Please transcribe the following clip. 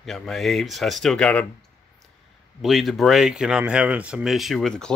Got my apes. I still got to bleed the brake, and I'm having some issue with the